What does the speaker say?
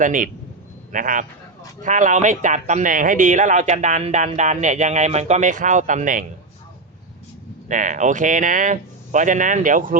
สนิท นะครับ ถ้าเราไม่จัดตำแหน่งให้ดีแล้วเราจะดันดันดันเนี่ยยังไงมันก็ไม่เข้าตำแหน่ง นะโอเคนะ เพราะฉะนั้นเดี๋ยวครู